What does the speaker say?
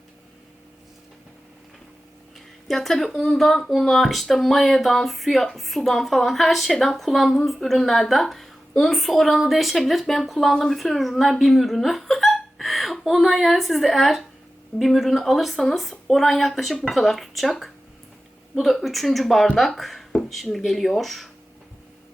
Ya tabii undan una, işte mayadan, suya, sudan falan her şeyden kullandığınız ürünlerden un su oranı değişebilir. Benim kullandığım bütün ürünler BİM ürünü. Ondan yani siz de eğer BİM ürünü alırsanız oran yaklaşık bu kadar tutacak. Bu da üçüncü bardak. Şimdi geliyor.